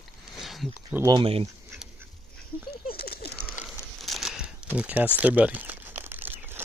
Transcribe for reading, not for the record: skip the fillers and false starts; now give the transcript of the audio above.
Lo mein. And cast their buddy.